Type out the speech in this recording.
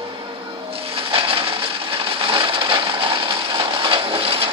(no speech)